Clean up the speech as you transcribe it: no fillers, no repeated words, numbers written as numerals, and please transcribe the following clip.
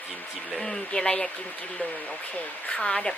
กินกินเลย อืมกินอะไรอยากกินกินเลย โอเค ค่ะเดี๋ยว